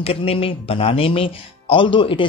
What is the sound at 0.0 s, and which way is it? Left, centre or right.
Speech, centre.